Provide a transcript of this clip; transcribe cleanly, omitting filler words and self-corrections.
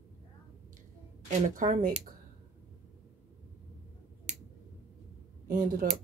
And the karmic ended up